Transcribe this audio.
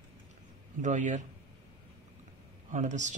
Draw here another.